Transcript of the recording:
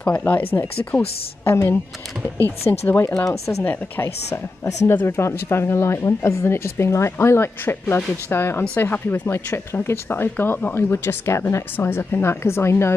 Quite light, isn't it? Because of course, I mean, it eats into the weight allowance, doesn't it, the case? So that's another advantage of having a light one, other than it just being light. I like Tripp luggage though. I'm so happy with my Tripp luggage that I've got that I would just get the next size up in that, because I know